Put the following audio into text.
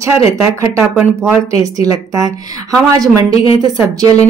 अच्छा रहता है, खट्टापन बहुत टेस्टी लगता है। हम आज मंडी गए थे सब्जियां लेने।